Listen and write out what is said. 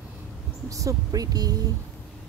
So pretty.